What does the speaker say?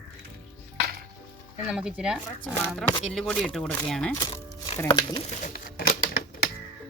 നമുക്കിച്ചിരി കുറച്ച് മാത്രം എല്ലുപൊടി ഇട്ട് കൊടുക്കുകയാണ്. ഇത്രയും മതി.